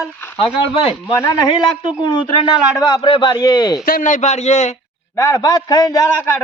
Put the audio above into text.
આગળ ભાઈ. મને નહીં લાગતું કુણ ઉતરેણના લાડવા આપણે ભારીએ. કેમ નહીં પાડીએ? દાળ ભાત ખાઈને જાળા કાઢ.